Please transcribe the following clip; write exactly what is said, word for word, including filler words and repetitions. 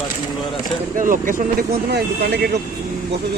ମଙ୍ଗଳବାର ଆସେ। ଲୋକେସନ୍ ଯଦି କୁହନ୍ତୁ ନା, ଏଇ ଦୋକାନଟା କେଠି ବସୁଛନ୍ତି?